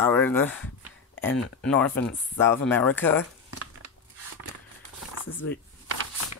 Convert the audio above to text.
In North and South America. This is